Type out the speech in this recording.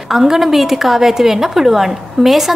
අංගන බීතිකාව ඇති වෙන්න පුළුවන්. මේ